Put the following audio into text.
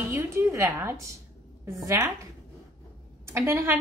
You do that, Zach, I'm going to have